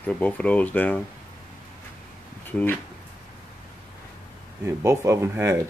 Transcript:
Put both of those down. Two. And both of them had